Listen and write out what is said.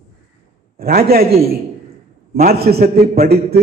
ராஜாஜி மார்க்சிசத்தை படித்து.